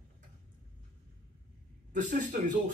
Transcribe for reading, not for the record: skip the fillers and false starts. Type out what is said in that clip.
The system is also